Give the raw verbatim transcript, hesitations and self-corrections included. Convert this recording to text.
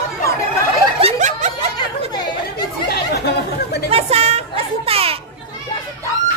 Wes ah, wes entek.